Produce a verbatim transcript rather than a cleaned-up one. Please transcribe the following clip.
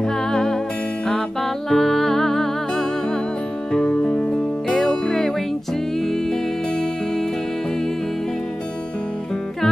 Abalar. Eu creio em ti.